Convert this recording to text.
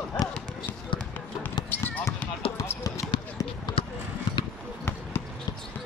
Aferin Arda. Aferin.